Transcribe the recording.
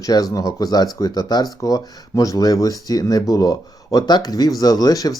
Величезного козацького і татарського можливості не було. Отак Львів залишився.